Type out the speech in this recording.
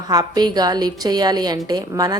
హ్యాపీగా లివ్ చేయాలి అంటే మన